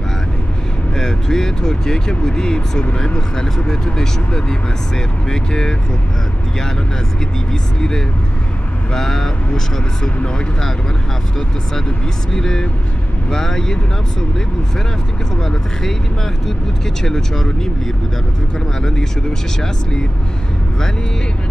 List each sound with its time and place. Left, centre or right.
0.9 s speech: centre
8.9 s speech: centre
12.3 s speech: centre
15.4 s speech: centre
17.0 s speech: centre
18.8 s speech: centre